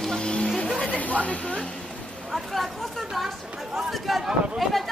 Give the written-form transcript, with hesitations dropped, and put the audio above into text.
J'ai toujours été froid avec eux. Entre la grosse vache, la grosse gueule, et maintenant.